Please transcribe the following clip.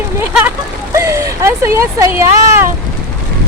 Ang saya-saya.